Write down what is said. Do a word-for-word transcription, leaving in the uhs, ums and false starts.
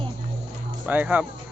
ไปครับ